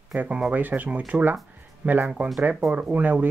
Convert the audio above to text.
que como veis es muy chula. Me la encontré por 1,50 €.